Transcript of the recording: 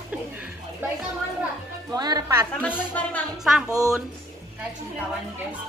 Mbak Ika mana? Wonge arep adus. Sampun. Kayak jutawan, guys.